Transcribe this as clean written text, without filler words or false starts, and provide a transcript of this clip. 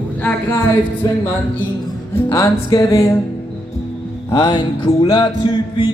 Ergreift, zwingt man ihn ans Gewehr. Ein cooler Typ wie